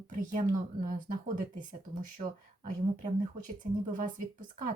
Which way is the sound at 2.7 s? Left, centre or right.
Right.